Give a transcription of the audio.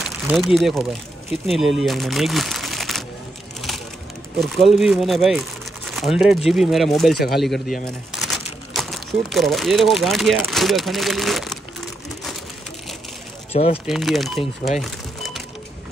Maggi देखो भाई कितनी ले ली हमने मैगी। और कल भी मैंने भाई 100 GB मेरे मोबाइल से खाली कर दिया मैंने। शूट करो भाई। ये देखो गांठिया सुबह खाने के लिए, just Indian things भाई।